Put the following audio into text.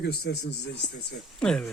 Göstersin size isterse. Evet.